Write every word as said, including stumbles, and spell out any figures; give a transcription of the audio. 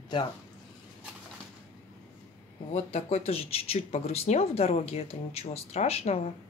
Да. Вот такой тоже чуть-чуть погрустнел в дороге, это ничего страшного.